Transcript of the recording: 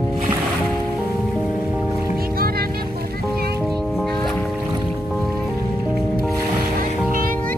이거라면 뭐든지 할 수 있어.